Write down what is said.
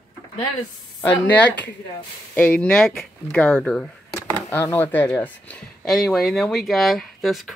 That is A neck garter. I don't know what that is. Anyway, and then we got this.